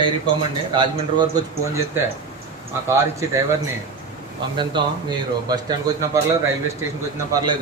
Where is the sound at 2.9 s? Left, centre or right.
Centre.